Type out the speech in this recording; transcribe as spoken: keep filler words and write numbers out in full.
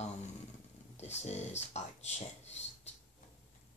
Um, this is our chest.